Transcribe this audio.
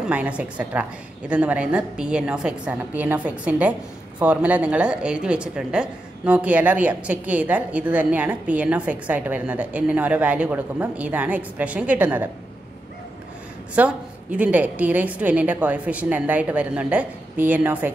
Minus etcetera. ഇതെന്ന് പറയുന്നത് P N of X ആണ്. P N of എക്സിന്റെ ഫോർമുല നിങ്ങൾ എഴുതി വെച്ചിട്ടുണ്ട്, നോക്കിയാൽ അറിയാം. ചെക്ക് ചെയ്താൽ ഇത് തന്നെയാണ് P N of X ആയിട്ട് വരുന്നത്. എന്നിന് ഓരോ വാല്യൂ കൊടുക്കുമ്പം ഇതാണ് എക്സ്പ്രഷൻ കിട്ടുന്നത്. സോ ഇതിന്റെ T raise to എന്നിന്റെ കോഎഫിഷ്യന്റ് എന്തായിട്ട് വരുന്നുണ്ട്? P N of.